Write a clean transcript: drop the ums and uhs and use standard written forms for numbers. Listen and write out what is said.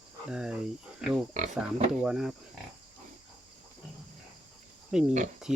ได้ลูก3ตัวนะครับ ไม่มีที